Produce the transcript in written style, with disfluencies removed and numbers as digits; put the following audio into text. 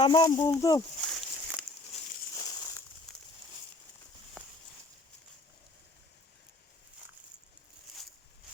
Tamam, buldum.